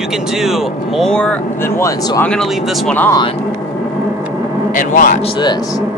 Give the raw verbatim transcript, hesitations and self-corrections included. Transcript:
You can do more than one. So I'm gonna leave this one on and watch this.